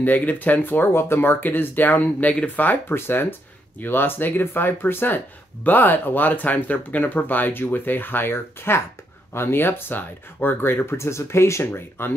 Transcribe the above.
Negative 10 floor, well, if the market is down negative 5%, you lost negative 5%. But a lot of times they're going to provide you with a higher cap on the upside or a greater participation rate on